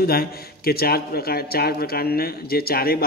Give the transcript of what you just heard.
શું થાય કે ચાર પ્રકારના જે ચારેય.